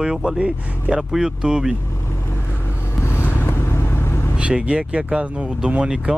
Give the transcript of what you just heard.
Eu falei que era pro YouTube. Cheguei aqui a casa do Monicão,